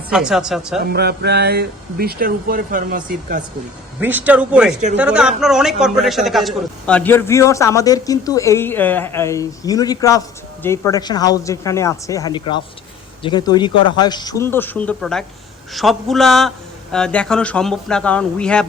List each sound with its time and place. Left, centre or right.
0.1 s speech: centre
0.9 s speech: right
4.0 s a man's voice: centre